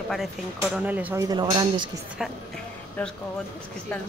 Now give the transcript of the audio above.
Parecen coroneles hoy de lo grandes que están los cogotes, que están.